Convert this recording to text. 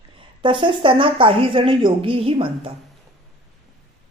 तसेच त्यांना काही जण योगीही मानतात.